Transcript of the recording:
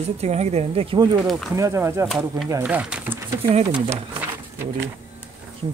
세팅을 하게 되는데, 기본적으로 분해하자마자 바로 그런 게 아니라 세팅을 해야 됩니다. 우리 김.